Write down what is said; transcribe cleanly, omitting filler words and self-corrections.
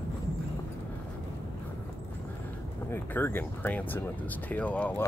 Look at Kurgan prancing with his tail all